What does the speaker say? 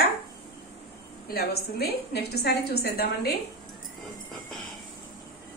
ఇలా వస్తుంది. నెక్స్ట్ శారీ చూసేద్దామండి.